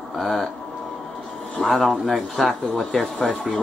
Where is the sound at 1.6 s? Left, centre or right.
Centre.